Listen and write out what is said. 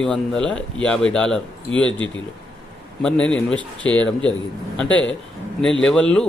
$850 USDTలో మరి నేను ఇన్వెస్ట్ చేయడం జరిగింది. అంటే నేను లెవెళ్ళు.